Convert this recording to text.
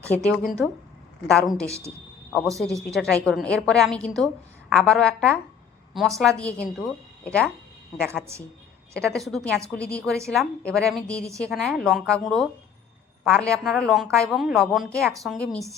খেতেও কিন্তু দারুণ টেস্টি। অবশ্যই রেসিপিটা ট্রাই করুন। এরপরে আমি কিন্তু আবারও একটা মশলা দিয়ে কিন্তু এটা দেখাচ্ছি। সেটাতে শুধু পেঁয়াজকলি দিয়ে করেছিলাম। এবারে আমি দিয়ে দিচ্ছি এখানে লঙ্কা গুঁড়ো। পারলে আপনারা লঙ্কা এবং লবণকে একসঙ্গে মিশিয়ে।